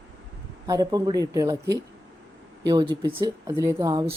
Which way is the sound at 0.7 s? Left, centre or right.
Centre.